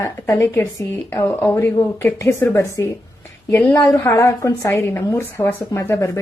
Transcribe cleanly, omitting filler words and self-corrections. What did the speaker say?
ತಲೆ ಕೆಡಿಸಿ, ಅವರಿಗೂ ಕೆಟ್ಟ ಹೆಸರು ಬರ್ಸಿ, ಎಲ್ಲಾದ್ರೂ ಹಾಳಾಕೊಂಡು ಸಾಯಿರಿ, ನಮ್ಮೂರ್ ಸಹವಾಸಕ್ಕೆ ಮಾತ್ರ ಬರ್ಬೇಡಿ.